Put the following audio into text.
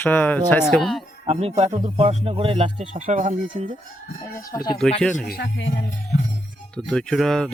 Size কেমন? আপনি এতদূর পড়াশোনা করে লাস্টে শশা বাগান দিয়েছেন যে? কি দইচিরা নাকি? তো দইচূড়া।